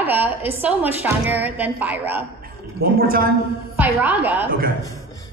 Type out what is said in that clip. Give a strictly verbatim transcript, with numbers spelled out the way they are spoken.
Is so much stronger than Fira. One more time? Firaga. Okay.